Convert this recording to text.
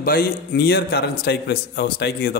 Buy near current strike price. Strike இதை.